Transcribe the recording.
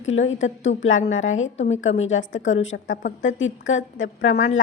Kilo इथं तूप लागणार आहे. तुम्ही कमी जास्त करू शकता, फक्त तितकं प्रमाण.